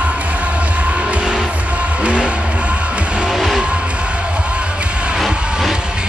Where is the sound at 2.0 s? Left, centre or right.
Right.